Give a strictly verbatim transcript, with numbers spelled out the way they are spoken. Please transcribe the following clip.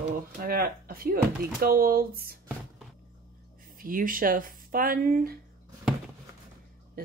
I got a few of the golds. Fuchsia Fun.